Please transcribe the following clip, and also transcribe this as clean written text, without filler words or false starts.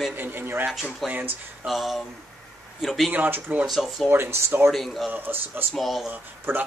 And your action plans. You know, being an entrepreneur in South Florida and starting a small production.